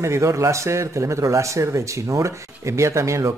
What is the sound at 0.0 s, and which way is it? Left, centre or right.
Speech, right.